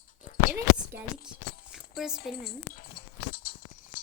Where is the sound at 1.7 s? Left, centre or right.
Centre.